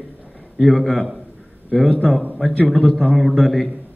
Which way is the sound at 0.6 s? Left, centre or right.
Centre.